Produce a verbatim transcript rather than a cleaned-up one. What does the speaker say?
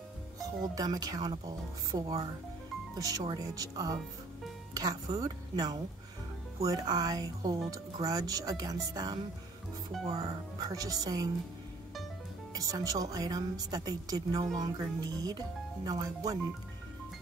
Hold them accountable for the shortage of cat food? No. Would I hold a grudge against them for purchasing essential items that they did no longer need? No, I wouldn't.